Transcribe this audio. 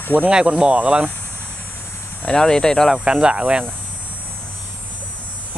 Cuốn ngay con bò các bác này. Đấy, nó đến đây nó làm khán giả của em rồi.